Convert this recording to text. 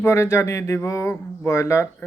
পরে জানিয়ে দিব ব্রয়লার।